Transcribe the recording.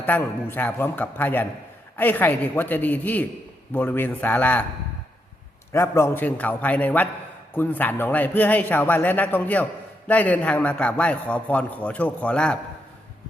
ตั้งบูชาพร้อมกับผ้ายัน ไอ้ไข่เด็กวัดเจดีย์ที่บริเวณศาลา รับรองเชิงเขาภายในวัดคุณสารหนองไร่เพื่อให้ชาวบ้านและนักท่องเที่ยว ได้เดินทางมากราบไหว้ขอพรขอโชคขอลาภ